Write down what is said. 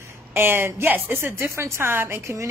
And yes, it's a different time and community.